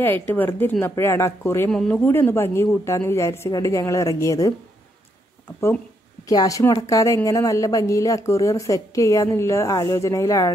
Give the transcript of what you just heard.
ആയിട്ട് വെറുതെ ഇരുന്നപ്പോഴാണ് അക്വേറിയം ഒന്നുകൂടി ഒന്ന് ഭംഗി കൂട്ടാമെന്ന് വിചാരിച്ചുകൊണ്ട് ഞങ്ങൾ ഇറങ്ങിയത്. അപ്പം ക്യാഷ് മുടക്കാതെ എങ്ങനെ നല്ല ഭംഗിയിൽ അക്വേറിയം സെറ്റ് ചെയ്യാന്നുള്ള ആലോചനയിലാണ്.